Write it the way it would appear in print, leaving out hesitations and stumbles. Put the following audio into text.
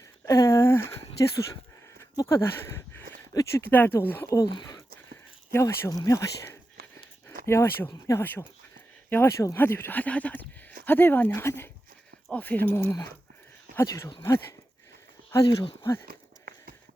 Cesur. Bu kadar. Üçü giderdi oğlum. Yavaş oğlum, yavaş. Yavaş oğlum, yavaş oğlum. Yavaş oğlum, hadi yürü, hadi hadi hadi. Hadi ev anne, hadi. Aferin oğluma. Hadi yürü oğlum, hadi. Hadi yürü oğlum, hadi.